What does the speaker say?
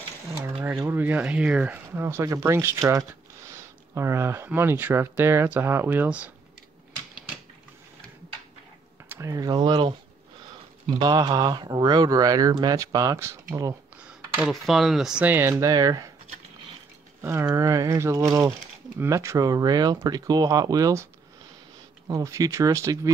Alrighty, what do we got here? That looks like a Brinks truck or a money truck there. That's a Hot Wheels. Here's a little Baja Roadrider Matchbox. Little fun in the sand there. Alright, here's a little Metro Rail. Pretty cool Hot Wheels. A little futuristic.